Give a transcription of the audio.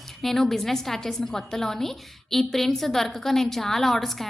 నేను business start చేసిన కొత్తలోని ఈ ప్రింట్స్ దొరకక నేను చాలా ఆర్డర్స్.